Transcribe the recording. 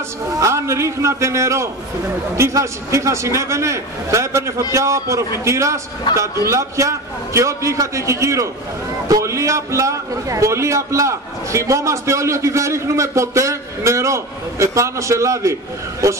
Αν ρίχνατε νερό, τι θα συνέβαινε; Θα έπαιρνε φωτιά ο απορροφητήρας, τα ντουλάπια και ό,τι είχατε εκεί γύρω. Πολύ απλά, πολύ απλά. Θυμόμαστε όλοι ότι δεν ρίχνουμε ποτέ νερό επάνω σε λάδι. Ο